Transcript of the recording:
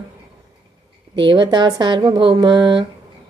దేవతా సార్వభౌమ.